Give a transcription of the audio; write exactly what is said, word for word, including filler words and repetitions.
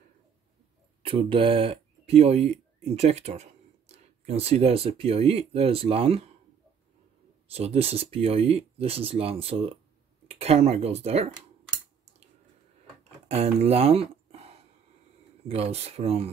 to the P O E injector. You can see there's a P O E, there's LAN. So this is P O E, this is LAN. So camera goes there, and LAN goes from